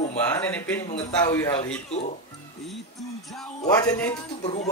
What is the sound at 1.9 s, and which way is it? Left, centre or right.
Speech, left.